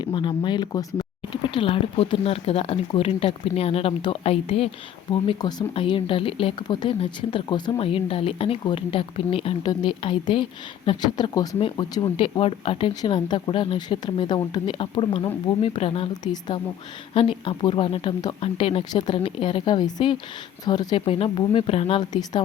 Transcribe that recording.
మన అమ్మాయిల కోసమే పిటపిటలాడిపోతున్నారు కదా అని గోరింటాకు పిన్ని అనడంతో, అయితే భూమి కోసం అయి ఉండాలి, లేకపోతే నక్షత్ర కోసం అయి ఉండాలి అని గోరింటాకు పిన్ని అంటుంది. అయితే నక్షత్ర కోసమే వచ్చి ఉంటే వాడు అటెన్షన్ అంతా కూడా నక్షత్రం మీద ఉంటుంది, అప్పుడు మనం భూమి ప్రాణాలు తీస్తాము అని అపూర్వ అనటంతో, అంటే నక్షత్రాన్ని ఎరగా వేసి సొరచేపైన భూమి ప్రాణాలు తీస్తాం.